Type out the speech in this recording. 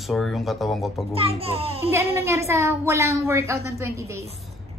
Sore yung katawan ko pag uwi ko. Hindi, ano nangyari sa walang workout ng 20 days?